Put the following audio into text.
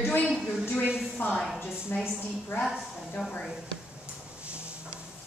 You're doing fine. Just nice deep breaths and don't worry.